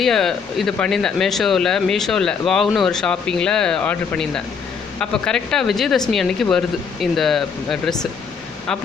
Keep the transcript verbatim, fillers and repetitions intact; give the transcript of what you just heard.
இது பண்ணியிருந்தேன் மீஷோவில் மீஷோவில் வாவ்னு ஒரு ஷாப்பிங்கில் ஆர்டர் பண்ணியிருந்தேன். அப்போ கரெக்டாக விஜயதசமி அன்றைக்கி வருது இந்த ட்ரெஸ்ஸு. அப்போ.